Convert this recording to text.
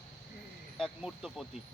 এক মূর্ত প্রতীক।